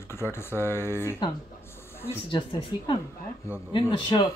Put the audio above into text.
You try to say Seacon. We used to just say Seacon, right? No, In the shirt.